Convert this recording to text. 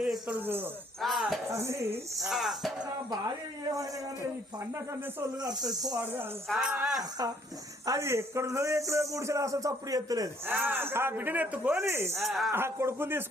ఎక్కడ అని నా భార్య ఏమైనా కానీ ఈ పండ కన్నా సొల్లు అర్థం కాదు. అది ఎక్కడుందో ఎక్కడో గుడిసెలు అసలు చప్పుడు ఎత్తలేదు. ఆ బిడ్డను ఎత్తుకొని ఆ కొడుకుని తీసుకు.